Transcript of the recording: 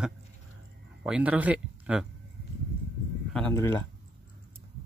Poin terus, Lek. Alhamdulillah.